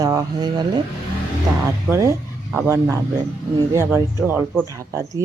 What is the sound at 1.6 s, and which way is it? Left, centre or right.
Speech, centre.